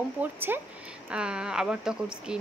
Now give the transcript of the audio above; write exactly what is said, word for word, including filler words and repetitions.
পড়ছে, আবার তখন স্কিন।